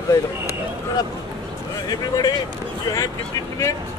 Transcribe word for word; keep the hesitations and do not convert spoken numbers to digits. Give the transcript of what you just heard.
Everybody, you have fifteen minutes.